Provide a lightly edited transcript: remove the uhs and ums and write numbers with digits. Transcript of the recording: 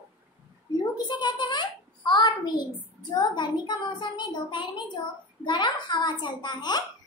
लू किसे कहते हैं? हॉट विंड्स, जो गर्मी का मौसम में दोपहर में जो गर्म हवा चलता है।